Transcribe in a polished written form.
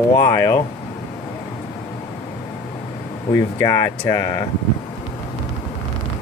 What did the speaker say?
While. We've got